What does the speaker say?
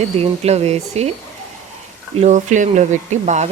దీంట్లో వేసి లో ఫ్లేమ్లో పెట్టి బాగా.